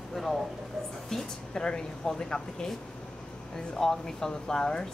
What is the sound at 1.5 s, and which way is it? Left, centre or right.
Speech, centre.